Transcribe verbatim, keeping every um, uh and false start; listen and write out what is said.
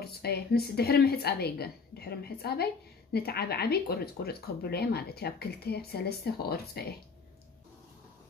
ምስ ድሕሪ ምሕፃበይ ግን ድሕሪ ምሕፃበይ ነቲ ዓቢ ዓቢ ቁርፅ ቁርፅ ከብሎ እየ ማለት እዩ። ኣብ ክልተ ኣብ ሰለስተ ክቆርፆ እየ።